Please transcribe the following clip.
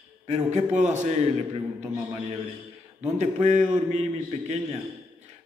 ¿Pero qué puedo hacer?, le preguntó Mamá Liebre. ¿Dónde puede dormir mi pequeña?